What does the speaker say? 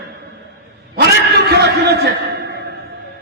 অনেক তো খেলা খেলেছে।